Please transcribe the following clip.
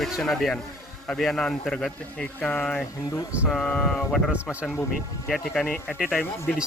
सर्वेक्षण अभियानाअंतर्गत एक हिंदू वडार स्मशानभूमी या ठिकाणी at a time 150.